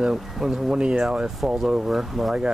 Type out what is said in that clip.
When you out, it falls over, but I got